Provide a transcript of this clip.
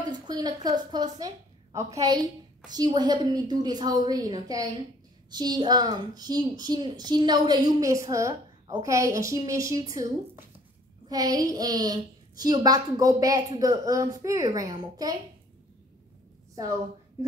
This Queen of Cups person, okay? She was helping me through this whole reading, okay? She know that you miss her, okay? And she miss you too, okay? And she about to go back to the spirit realm, okay? So you